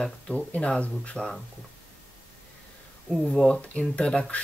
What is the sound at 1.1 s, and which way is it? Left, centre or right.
Speech, centre.